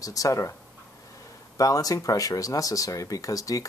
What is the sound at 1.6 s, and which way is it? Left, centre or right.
Speech, left.